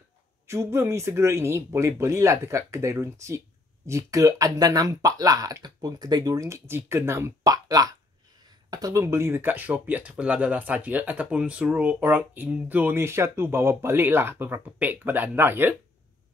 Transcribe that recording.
Cuba mi segera ini, boleh belilah dekat kedai runcit jika anda nampak lah, ataupun kedai RM2 jika nampak lah. Ataupun beli dekat Shopee ataupun Lazada saja, ataupun suruh orang Indonesia tu bawa balik lah beberapa pack kepada anda ya.